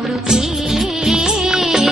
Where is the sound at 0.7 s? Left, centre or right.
Centre.